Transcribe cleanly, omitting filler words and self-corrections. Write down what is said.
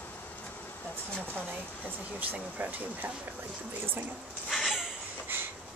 That's kind of funny. It's a huge thing of protein powder, like the biggest thing ever.